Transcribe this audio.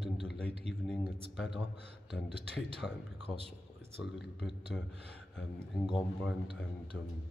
In the late evening it's better than the daytime because it's a little bit encumbered and.